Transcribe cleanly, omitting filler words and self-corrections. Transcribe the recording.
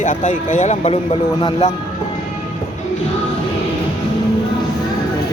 Atay. Kaya lang balon-balunan lang.